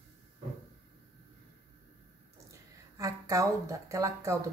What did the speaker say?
A calda, aquela calda.